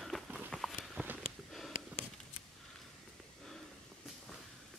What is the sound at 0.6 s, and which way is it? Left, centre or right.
Walk, centre.